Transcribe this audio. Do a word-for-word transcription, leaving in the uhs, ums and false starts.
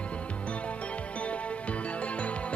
(no speech)